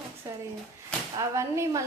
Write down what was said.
ఒకసారి అవన్నీ మళ్ళీ.